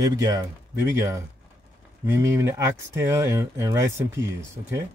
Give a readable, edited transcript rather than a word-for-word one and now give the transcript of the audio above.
Baby girl, baby girl. Me the oxtail and rice and peas, okay?